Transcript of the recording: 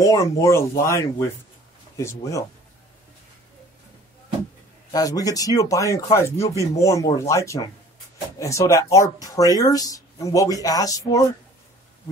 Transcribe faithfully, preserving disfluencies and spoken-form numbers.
More and more aligned with His will. As we continue abiding in Christ, we will be more and more like Him. And so that our prayers and what we ask for,